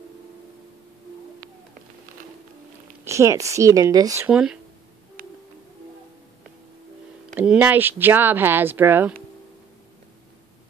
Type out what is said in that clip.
Can't see it in this one. But nice job, Hasbro.